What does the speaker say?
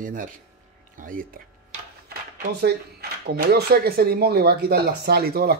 Llenar. Ahí está. Entonces, como yo sé que ese limón le va a quitar la sal y todas las